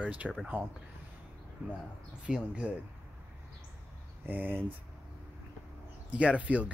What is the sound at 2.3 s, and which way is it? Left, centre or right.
Speech, centre.